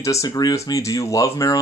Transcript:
Disagree with me? Do you love Marilyn